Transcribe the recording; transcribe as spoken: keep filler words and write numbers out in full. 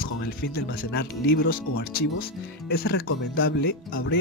Con el fin de almacenar libros o archivos, es recomendable abrir.